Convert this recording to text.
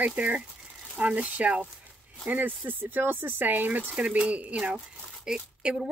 Right there on the shelf. And it feels the same. It's going to be, you know, it would